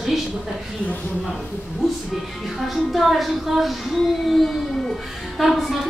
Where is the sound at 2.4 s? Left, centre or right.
Centre.